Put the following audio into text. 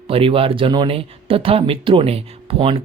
પરિવારજનોને તથા મિત્રોને ફોન.